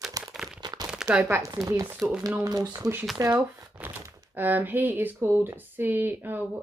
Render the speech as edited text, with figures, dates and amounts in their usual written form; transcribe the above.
Go back to his sort of normal squishy self. He is called C. Oh,